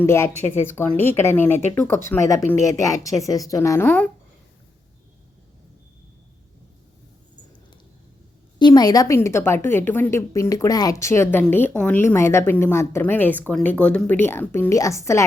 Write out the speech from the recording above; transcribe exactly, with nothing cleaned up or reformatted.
Add చేసేసుకోండి. ఇక్కడ నేనైతే టూ కప్స్ మైదా పిండి అయితే యాడ్ చేసేస్తున్నాను. ఈ మైదా పిండితో పాటు ఎటువంటి పిండి కూడా యాడ్ చేయొద్దండి, ఓన్లీ మైదా పిండి మాత్రమే వేసుకోండి. గోధుమ పిండి పిండి అస్సలు.